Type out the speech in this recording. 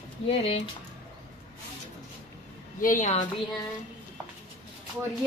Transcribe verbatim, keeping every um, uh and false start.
ये रे, ये यहाँ भी हैं और ये।